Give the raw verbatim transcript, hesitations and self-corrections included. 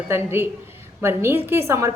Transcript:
తండ్రి, మరి నీకే సమర్ప.